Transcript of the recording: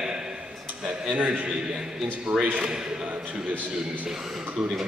That energy and inspiration to his students, including